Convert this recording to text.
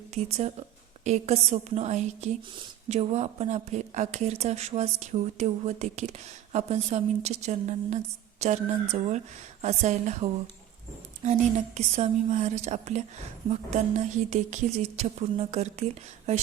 तिचं एकच स्वप्न आहे की जेव्हा आपण अखेरचा श्वास घेऊ तेव्हा देखील आपण स्वामींच्या चरणांजवळ असायला हवं आणि नक्कीच स्वामी महाराज आपल्या भक्तांना ही देखील इच्छा पूर्ण करतील. अशी.